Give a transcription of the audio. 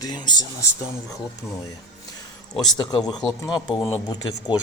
Дивимося на стан вихлопної. Ось така вихлопна повинна бути в кожному.